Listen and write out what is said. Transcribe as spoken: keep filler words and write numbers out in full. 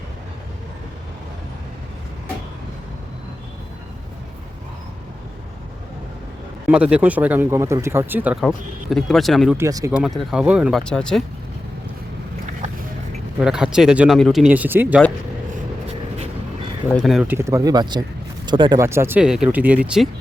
গোমাতা দেখুন, সবাইকে আমি গোমাতা রুটি খাওয়াচ্ছি, তারা খাও। তো দেখতে পাচ্ছেন আমি রুটি আজকে গোমাতাকে খাওয়াবো, এখানে বাচ্চা আছে, ওরা খাচ্ছে, এদের জন্য আমি রুটি নিয়ে এসেছি। জয়, ওরা এখানে রুটি খেতে পারবে। বাচ্চা, ছোটো একটা বাচ্চা আছে, একে রুটি দিয়ে দিচ্ছি।